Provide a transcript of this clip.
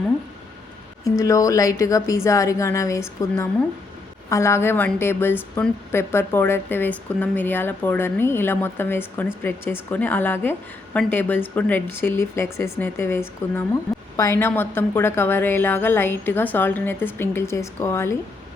ఇందులో లైట్గా పిజ్జా ఆరిగానా వేసుకుందాము. అలాగే 1 table spoon pepper powder అయితే వేసుకుందాం, మిరియాల పౌడర్ని. ఇలా మొత్తం వేసుకొని స్ప్రెడ్ చేసుకొని అలాగే 1 table spoon red chilli ఫ్లేక్సెస్ని అయితే వేసుకుందాము. పైన మొత్తం కూడా కవర్ అయ్యేలాగా లైట్గా సాల్ట్ని అయితే స్ప్రింకిల్ చేసుకోవాలి.